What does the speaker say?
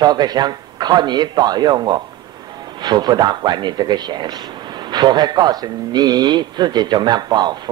烧个香，靠你保佑我，佛不大管你这个闲事，佛还告诉你自己怎么样保护。